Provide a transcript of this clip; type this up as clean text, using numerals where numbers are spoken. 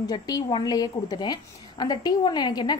கொஞ்சம் T1லயே கொடுத்துட்டேன். அந்த T1ல எனக்கு என்ன